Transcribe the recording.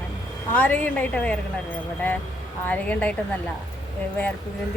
ആരോഗ്യം ഉണ്ടായിട്ടാണ് വിയർക്കണത്. ഇവിടെ ആരോഗ്യം ഉണ്ടായിട്ടൊന്നല്ല, വിയർപ്പ് ഗ്രന്ഥി.